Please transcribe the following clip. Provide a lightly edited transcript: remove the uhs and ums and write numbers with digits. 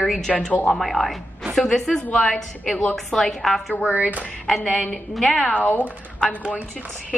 Gentle on my eye. So this is what it looks like afterwards. And then now I'm going to